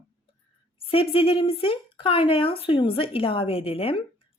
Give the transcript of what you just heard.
Sebzelerimizi kaynayan suyumuza ilave edelim.